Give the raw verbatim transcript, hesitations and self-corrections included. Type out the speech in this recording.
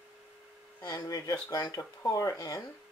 And we're just going to pour in.